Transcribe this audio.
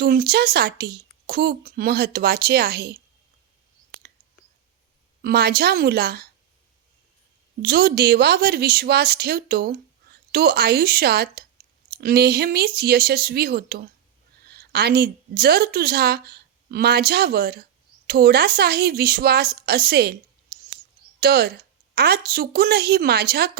तुमच्यासाठी खूप महत्त्वाचे आहे. माझ्या मुला, जो देवावर विश्वास ठेवतो तो आयुष्यात नेहमीच यशस्वी होतो. आणि जर तुझा माझ्यावर थोडासाही विश्वास असेल तर आज चुकूनही माझ्याकडे.